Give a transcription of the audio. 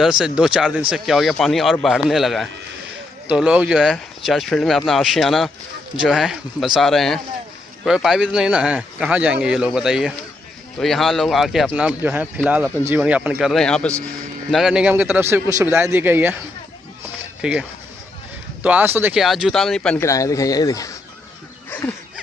इधर से 2-4 दिन से क्या हो गया, पानी और बढ़ने लगा है। तो लोग जो है चर्च फील्ड में अपना आशियाना जो है बसा रहे हैं। कोई उपाय भी तो नहीं ना है, कहाँ जाएंगे ये लोग बताइए। तो यहाँ लोग आके अपना जो है फ़िलहाल अपन जीवन यापन कर रहे हैं। यहाँ पर नगर निगम की तरफ से कुछ सुविधाएं दी गई है, ठीक है। तो आज तो देखिए, आज जूता भी नहीं पहन कर आए हैं, देखिए ये देखिए।